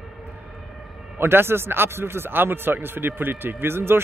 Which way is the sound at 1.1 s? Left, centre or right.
Right.